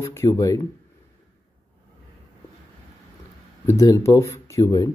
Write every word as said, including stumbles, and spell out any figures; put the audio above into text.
Cuboid, with the help of cuboid.